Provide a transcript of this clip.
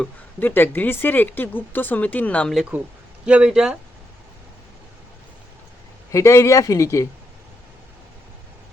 দুইটা, গ্রিসের একটি গুপ্ত সমিতির নাম লেখো। কী হবে এটা? হেটাইরিয়া ফিলিকে।